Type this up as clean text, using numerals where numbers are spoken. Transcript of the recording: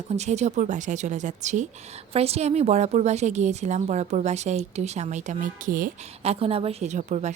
এখন সেজপুর বাসায় চলে যাচ্ছি। ফার্স্টে আমি বরাপুর বাসায় গিয়েছিলাম, বরাপুর বাসায় একটু সামাই টামাই খেয়ে এখন আবার সেজপুর বাসায়।